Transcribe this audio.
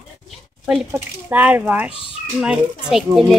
Polly Pocket'lar var. Bunlar teklileri.